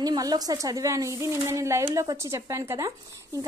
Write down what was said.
మళ్ళీ ఒకసారి చదివాను. ఇది నిన్న నేను లైవ్లోకి వచ్చి చెప్పాను కదా. ఇంకా.